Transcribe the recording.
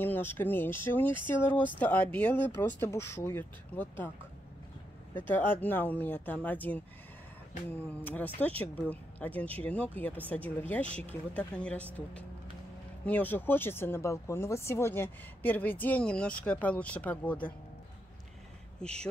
Немножко меньше у них сила роста, а белые просто бушуют. Вот так. Это одна у меня там, один росточек был, один черенок, я посадила в ящики, вот так они растут. Мне уже хочется на балкон. Но вот сегодня первый день, немножко получше погода. Еще.